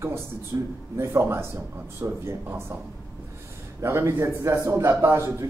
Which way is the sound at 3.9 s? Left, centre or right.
Right.